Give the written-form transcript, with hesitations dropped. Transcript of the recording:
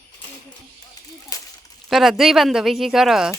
তোরা দুই বান্ধবী কি করস?